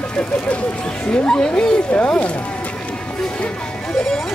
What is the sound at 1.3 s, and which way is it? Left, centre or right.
Speech, left.